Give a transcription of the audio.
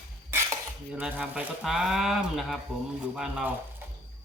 มีอะไรทำไปก็ตามนะครับ ผมอยู่บ้านเรา